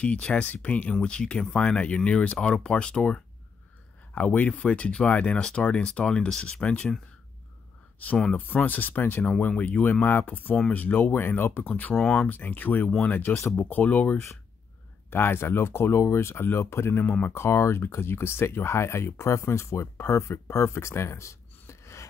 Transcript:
Chassis paint, in which you can find at your nearest auto parts store. I waited for it to dry, then I started installing the suspension. So on the front suspension, I went with UMI Performance lower and upper control arms and QA1 adjustable coilovers. Guys, I love coilovers. I love putting them on my cars because you can set your height at your preference for a perfect, perfect stance.